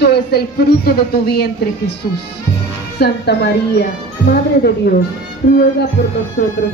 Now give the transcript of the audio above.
Es el fruto de tu vientre, Jesús. Santa María, Madre de Dios, ruega por nosotros.